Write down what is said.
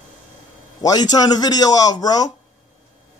Why you turn the video off, bro?